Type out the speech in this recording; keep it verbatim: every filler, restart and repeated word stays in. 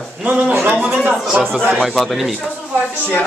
Nu, nu, nu, la un moment dat. Nu o să se mai vadă nimic.